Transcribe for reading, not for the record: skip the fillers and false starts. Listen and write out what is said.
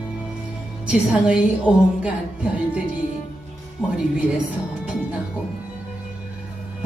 지상의 온갖 별들이 머리 위에서 빛나고.